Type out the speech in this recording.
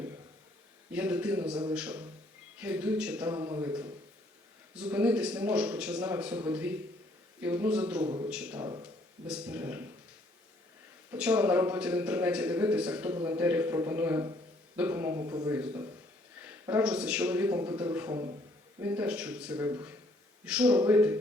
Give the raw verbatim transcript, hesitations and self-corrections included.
Я дитину залишила. Я йду і читаю молитву. Зупинитись не можу, хоча знаю всього дві. І одну за другою читаю, безперервно. Почала на роботі в інтернеті дивитися, хто волонтерів пропонує допомогу по виїзду. Раджуся з чоловіком по телефону. Він теж чув ці вибухи. І що робити?